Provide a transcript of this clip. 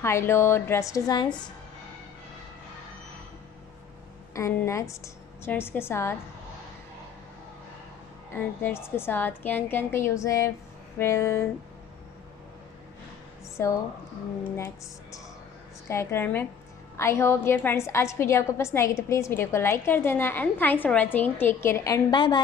High low dress designs. And next shirts के साथ and pleats के साथ can can का यूज़ है frill. So next sky colour में। I hope dear friends आज की वीडियो आपको पसंद आएगी तो प्लीज़ वीडियो को लाइक कर देना। And thanks for watching, take care and bye bye.